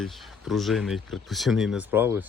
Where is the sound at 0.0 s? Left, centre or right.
Centre.